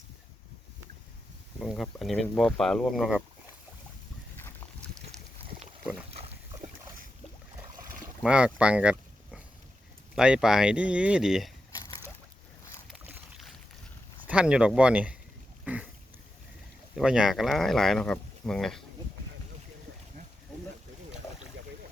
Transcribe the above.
เบิ่งครับ อันนี้เป็นบ่อปลารวมเนาะครับ พุ่นน่ะ มาปังกัน ไล่ปลาให้ดีดี ท่านอยู่ดอกบ่อนี่ แต่ว่าหญ้าก็หลายหลายเนาะครับเมืองเนี่ย